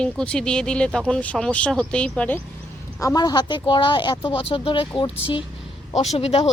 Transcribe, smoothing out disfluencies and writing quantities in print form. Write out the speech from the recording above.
শিংকুচি দিয়ে দিলে তখন সমস্যা হতেই পারে। আমার হাতে করা এত বছর ধরে করছি, অসুবিধা।